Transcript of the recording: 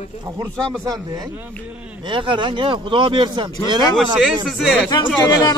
Xursandmisan deng. Men qarang, Xudo bersin. Bering. O'sha sizni.